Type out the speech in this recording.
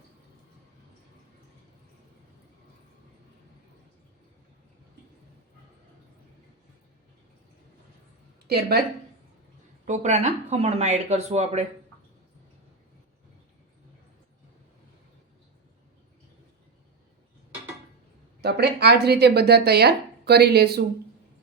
ત્યારબાદ ટોપરાના ખમણમાં એડ કરશું આપણે. તો આપણે આ જ રીતે બધા તૈયાર કરી લેશું.